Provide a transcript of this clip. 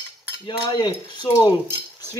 Jaje, sol, svi.